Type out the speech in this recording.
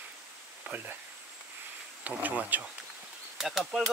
벌레. 동충하초. 약간 빨간.